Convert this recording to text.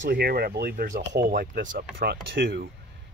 Here, but I believe there's a hole like this up front too.